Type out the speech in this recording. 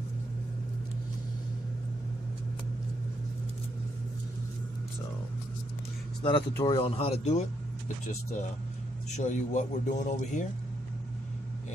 So it's not a tutorial on how to do it, but just show you what we're doing over here.